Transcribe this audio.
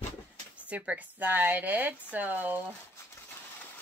Super excited. So